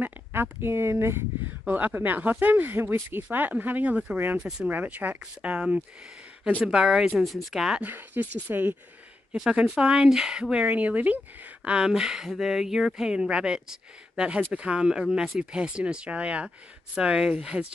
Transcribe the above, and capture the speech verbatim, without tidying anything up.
Up in, well, up at Mount Hotham in Whiskey Flat, I'm having a look around for some rabbit tracks um, and some burrows and some scat, just to see if I can find where any are living. Um, the European rabbit that has become a massive pest in Australia, so has